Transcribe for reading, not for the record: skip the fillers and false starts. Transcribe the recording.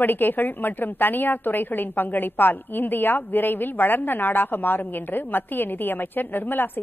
நடவடிக்கைகள் மற்றும் தனியார் துறைகளின் பங்களிப்பால் இந்தியா விரைவில் வளர்ந்த நாடாக மாறும் என்று மத்திய நிதியமைச்சர் நிர்மலா.